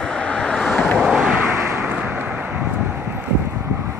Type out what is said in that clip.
(no speech)